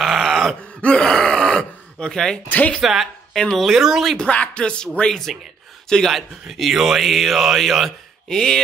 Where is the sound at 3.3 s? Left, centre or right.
Centre.